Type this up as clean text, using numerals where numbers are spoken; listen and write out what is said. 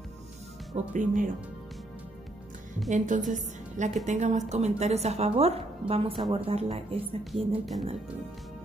O primero. Entonces, la que tenga más comentarios a favor, vamos a abordarla es aquí en el canal pronto.